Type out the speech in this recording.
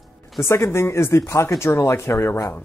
The second thing is the pocket journal I carry around.